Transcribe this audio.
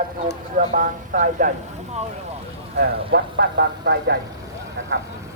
อยู่เครือบางทรายใหญ่ วัดบ้านบางทรายใหญ่นะครับ